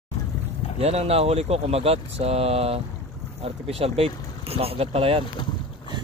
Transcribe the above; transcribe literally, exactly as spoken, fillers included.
Yan ang nahuli ko, kumagat sa artificial bait. Kumakagat pala yan.